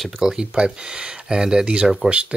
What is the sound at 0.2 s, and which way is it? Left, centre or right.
Speech, centre.